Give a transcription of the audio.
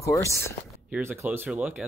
Course. Here's a closer look at